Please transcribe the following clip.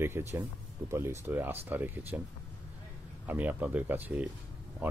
রেখেছেন, রূপালী স্টোরে আস্থা রেখেছেন। আমি আপনাদের কাছে।